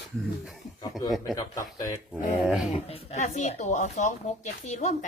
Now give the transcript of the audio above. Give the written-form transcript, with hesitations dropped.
กลับด้วยไม่กลับตับแตก แม่น ถ้าสี่ตัวเอา 2674 ร่วมกัน